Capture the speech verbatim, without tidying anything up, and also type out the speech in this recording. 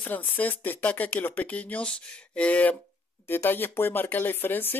Francés destaca que los pequeños eh, detalles pueden marcar la diferencia.